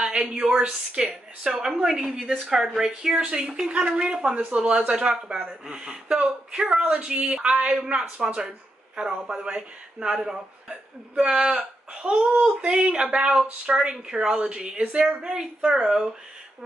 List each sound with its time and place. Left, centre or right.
0.0 s speech: centre
9.0 s speech: centre
14.8 s a woman's voice: right
15.0 s speech: centre